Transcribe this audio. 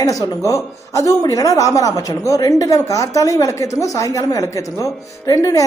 சொல்லுங்க. அதுவும் முடியலன்னா ராமராம சொல்லுங்க. 2 நேரம் கார்த்தாலையும் விளக்கேற்றுங்க, சாயங்காலமும் விளக்கேற்றுங்க. 2 நேரம்.